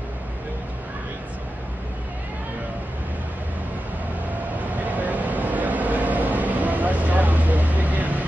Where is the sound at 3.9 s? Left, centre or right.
Right.